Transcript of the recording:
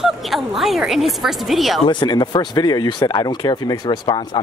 Called me a liar in his first video. Listen, in the first video you said, I don't care if he makes a response, I'm